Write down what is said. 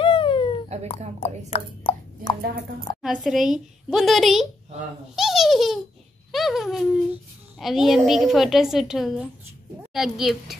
अब एक काम करो, ये सब झंडा हटाओ। हंस रही बुंदरी। अभी एमबी के फोटो शूट होगा। गिफ्ट।